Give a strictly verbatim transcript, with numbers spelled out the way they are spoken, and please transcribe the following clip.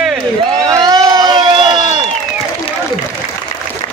Todo ano.